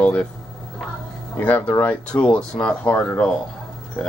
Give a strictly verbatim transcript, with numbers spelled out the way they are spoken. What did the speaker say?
If you have the right tool, it's not hard at all. Okay.